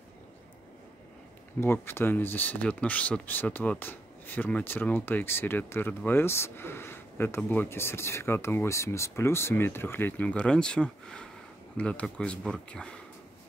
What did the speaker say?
Блок питания здесь идет на 650 Вт, фирма Thermaltake, серия TR2S. Это блоки с сертификатом 80+, имеет трехлетнюю гарантию для такой сборки.